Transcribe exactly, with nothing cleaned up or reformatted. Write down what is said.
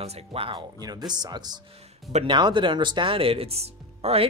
I was like, wow, you know, this sucks. But now that I understand it, it's all right.